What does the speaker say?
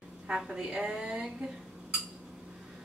Half of the egg.